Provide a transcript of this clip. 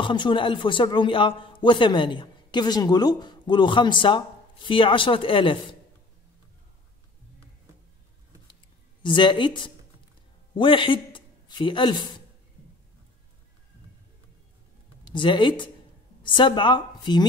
50708. كيفاش نقولوا؟ نقولوا 5 في 10,000 زائد 1 في 1000 زائد 7 في.